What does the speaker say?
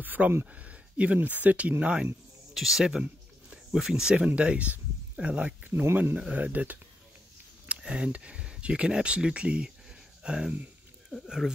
From even 39 to 7 within 7 days, like Norman did. And you can absolutely